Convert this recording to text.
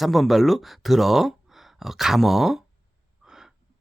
3번 발로 들어, 감어.